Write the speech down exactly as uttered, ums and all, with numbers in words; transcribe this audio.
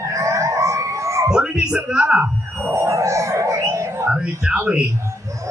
Politician కారా? అరే క్యా భయ్?